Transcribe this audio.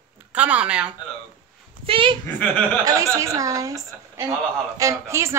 Come on now. Hello. See? At least he's nice. And he's